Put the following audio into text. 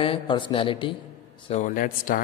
Personality. So let's start.